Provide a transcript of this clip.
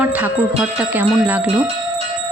ঠাকুর ঘরটা কেমন লাগলো?